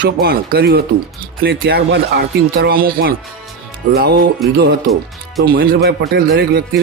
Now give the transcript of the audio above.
પણ કર્યું હતું અને ત્યારબાદ આરતી ઉતારવામાં પણ લાવો લીધો હતો. તો મહેન્દ્રભાઈ પટેલ દરેક વ્યક્તિને.